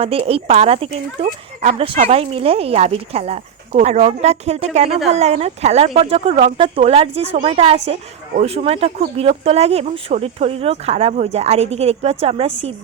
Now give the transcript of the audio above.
আমাদের এই পাড়াতে কিন্তু আমরা সবাই মিলে এই আবির খেলা। আর রংটা খেলতে কেন ভালো লাগে না, খেলার পর যখন রংটা তোলার যে সময়টা আসে ওই সময়টা খুব বিরক্ত লাগে এবং শরীর টরীরও খারাপ হয়ে যায়। আর এদিকে দেখতে পাচ্ছ আমরা শীত।